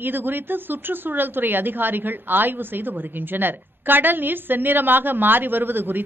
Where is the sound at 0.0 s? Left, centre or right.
Right.